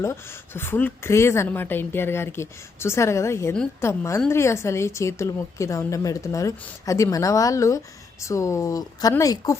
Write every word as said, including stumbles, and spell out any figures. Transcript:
So full craze అనమాట ఎన్టీఆర్ గారికి. చూసారు కదా ఎంతమంది అసలు చేతులు మొక్కి దండం పెడుతున్నారు. అది మన వాళ్ళు సో కన్నా ఎక్కువ.